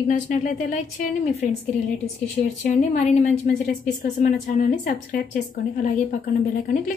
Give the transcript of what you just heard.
మీకు నచ్చినట్లయితే లైక్ చేయండి, మీ ఫ్రెండ్స్కి రిలేటివ్స్కి షేర్ చేయండి. మరిన్ని మంచి మంచి రెసిపీస్ కోసం మన ఛానల్ని సబ్స్క్రైబ్ చేసుకోండి. అలాగే పక్కన బెల్ ఐకాన్ని క్లిక్.